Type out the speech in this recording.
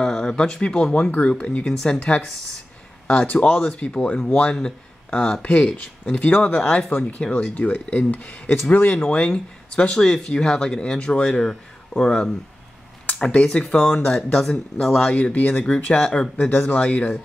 A bunch of people in one group, and you can send texts to all those people in one page. And if you don't have an iPhone, you can't really do it. And it's really annoying, especially if you have like an Android or a basic phone that doesn't allow you to be in the group chat, or it doesn't allow you to